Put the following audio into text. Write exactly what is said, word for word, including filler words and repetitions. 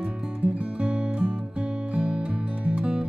(no speech)